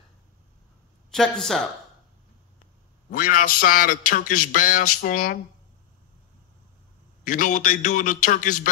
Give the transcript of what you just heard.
Check this out. Wait outside of Turkish baths for them. You know what they do in the Turkish baths?